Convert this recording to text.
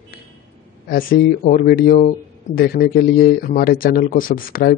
ऐसी और वीडियो देखने के लिए हमारे चैनल को सब्सक्राइब।